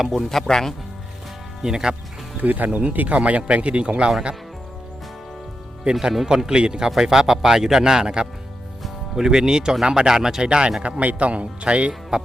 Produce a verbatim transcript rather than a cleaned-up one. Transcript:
ำบลทับรั้ง นี่นะครับ คือถนนที่เข้ามายังแปลงที่ดินของเรานะครับ เป็นถนนคอนกรีตครับไฟฟ้าประปาอยู่ด้านหน้านะครับ บริเวณนี้เจาะน้ำบาดาลมาใช้ได้นะครับ ไม่ต้องใช้ประ